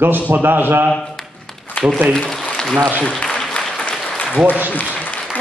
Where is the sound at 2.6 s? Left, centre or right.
Centre.